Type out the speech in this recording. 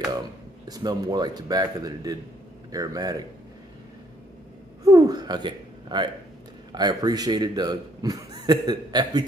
It smelled more like tobacco than it did aromatic. Whew. Okay. All right. I appreciate it, Doug. Happy.